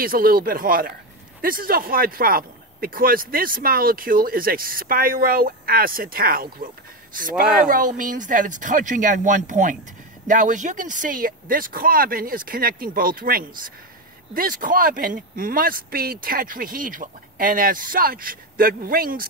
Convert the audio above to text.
Is a little bit harder. This is a hard problem because this molecule is a spiroacetal group. Spiro means that it's touching at one point. Now, as you can see, this carbon is connecting both rings. This carbon must be tetrahedral, and as such, the rings